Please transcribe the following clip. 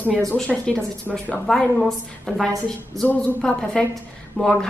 Es mir so schlecht geht, dass ich zum Beispiel auch weinen muss, dann weiß ich, so super, perfekt, morgen.